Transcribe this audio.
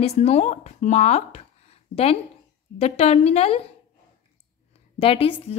Is not marked, then the terminal, that is